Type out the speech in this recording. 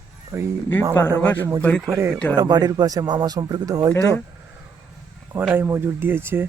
ওই মামা টামাকে মজুর করে, ওরা বাড়ির পাশে মামা সম্পর্কিত হয়তো, ওরাই মজুর দিয়েছে।